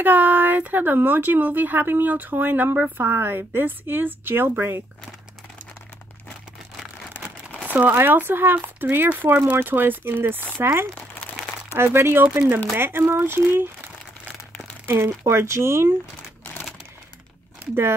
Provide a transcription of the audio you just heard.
Guys, I have the Emoji Movie Happy Meal toy number 5. This is Jailbreak. So I also have 3 or 4 more toys in this set. I already opened the Met emoji and Origine, the